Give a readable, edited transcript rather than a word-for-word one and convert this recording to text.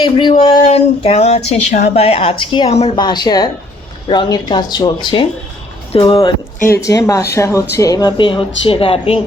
Everyone, কেমন আছেন সবাই? আজকে আমার বাসার রঙের কাজ চলছে। তো এই যে বাসা হচ্ছে এভাবে হচ্ছে র্যাপিং।